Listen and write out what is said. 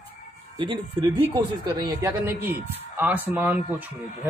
लेकिन फिर भी कोशिश कर रही है क्या करने की, आसमान को छूने की।